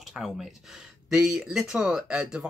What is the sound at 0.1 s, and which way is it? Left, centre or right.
Speech, centre.